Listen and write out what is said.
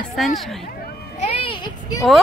Sunshine. Hey, excuse Oh.